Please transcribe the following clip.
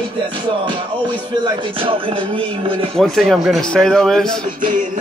One thing I'm going to say though is,